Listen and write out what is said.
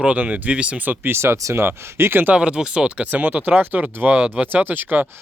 Проданий, 2850 ціна. І Кентавр 200, це мототрактор, 2 20.